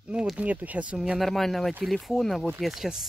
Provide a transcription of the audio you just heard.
Ну вот нету сейчас у меня нормального телефона. Вот я сейчас.